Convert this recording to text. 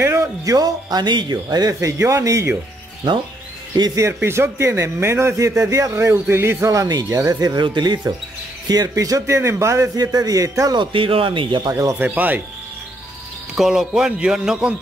Yo anillo, es decir, yo anillo, ¿no? Y si el pichón tiene menos de 7 días, reutilizo la anilla, es decir, reutilizo. Si el pichón tiene más de 7 días, lo tiro la anilla, para que lo sepáis. Con lo cual yo no